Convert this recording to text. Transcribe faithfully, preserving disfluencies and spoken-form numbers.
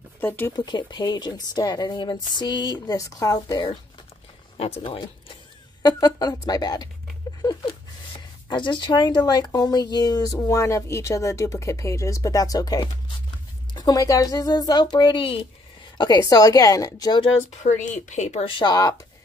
The duplicate page instead. I didn't even see this cloud there. That's annoying. That's my bad. I was just trying to like only use one of each of the duplicate pages, but that's okay. Oh my gosh, this is so pretty. Okay, so again, JoJo's Pretty Paper Shop.